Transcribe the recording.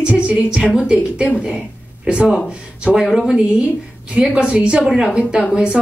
체질이 잘못되어 있기 때문에. 그래서 저와 여러분이 뒤에 것을 잊어버리라고 했다고 해서.